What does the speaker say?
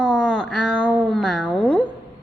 เอาเหมา